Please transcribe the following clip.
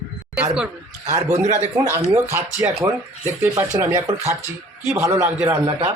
আর বন্ধুরা দেখুন, আমিও খাচ্ছি এখন, দেখতেই পাচ্ছেন আমি এখন খাচ্ছি, কি ভালো লাগছে রান্নাটা।